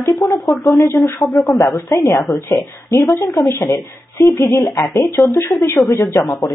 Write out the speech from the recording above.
শান্তিপূর্ণ ভোটগ্রহণের জন্য সবরকম ব্যবস্থাই নেওয়া হয়েছে। নির্বাচন কমিশনের সি ভিজিল অ্যাপে 1400-র বেশি অভিযোগ জমা পড়েছে।